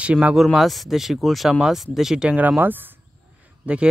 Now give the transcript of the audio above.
দেশি মাগুর মাছ, দেশি গুলশা মাছ, দেশি ট্যাংরা মাছ। দেখে।